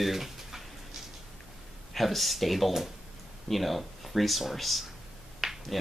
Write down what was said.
Have a stable, you know, resource.